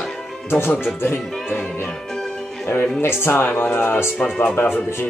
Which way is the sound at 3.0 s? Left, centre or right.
Left.